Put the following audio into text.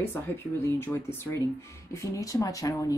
I hope you really enjoyed this reading. If you're new to my channel and you